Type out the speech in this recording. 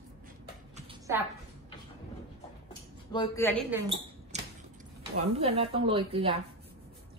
แซ่บ โรยเกลือนิดนึง บอกเพื่อนว่าต้องโรยเกลือ